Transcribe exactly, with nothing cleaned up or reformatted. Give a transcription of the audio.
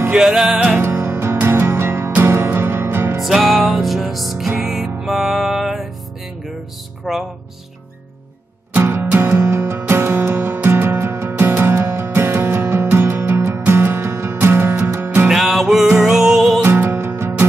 Get it? And I'll just keep my fingers crossed. Now we're old.